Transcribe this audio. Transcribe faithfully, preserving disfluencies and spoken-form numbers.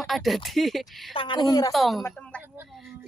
Ada di Kuntong.